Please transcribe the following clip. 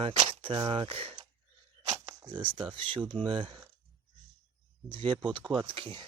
Tak. Zestaw siódmy. Dwie podkładki.